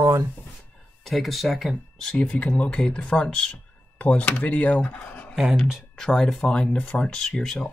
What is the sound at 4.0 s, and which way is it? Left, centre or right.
Speech, left.